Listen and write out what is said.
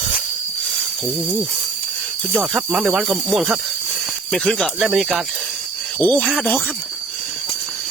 โอ้โห สุดยอดครับมาไม่วันก็ม่วนครับ ไม่คืนก็ได้บรรยากาศ โอ้5 ดอกครับ